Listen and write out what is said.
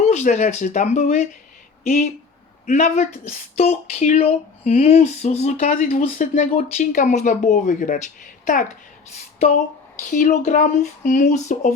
Różne rzeczy tam były i nawet 100 kilo musu z okazji 200 odcinka można było wygrać. Tak, 100 kilogramów musu.